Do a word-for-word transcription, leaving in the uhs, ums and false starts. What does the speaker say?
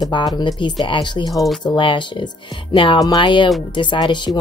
The bottom, the piece that actually holds the lashes. Now, Maya decided she wanted